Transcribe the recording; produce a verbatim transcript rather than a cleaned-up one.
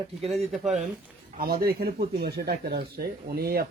ঠিকানা দিতে পারেন। আমাদের এখানে প্রতি মাসে ডাক্তার আসছে, উনি।